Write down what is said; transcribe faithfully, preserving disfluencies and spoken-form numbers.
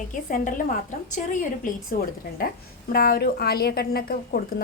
സെൻറ്ററിൽ മാത്രം ചെറിയൊരു പ്ലീറ്റ്സ് കൊടുത്തിട്ടുണ്ട്. നമ്മുടെ ആ ഒരു ആലിയ കട്ടിനൊക്കെ കൊടുക്കുന്ന.